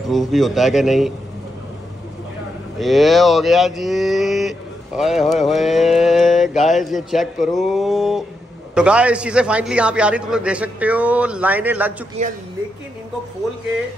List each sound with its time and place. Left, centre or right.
0.0 s speech: centre
2.8 s speech: centre
12.2 s speech: centre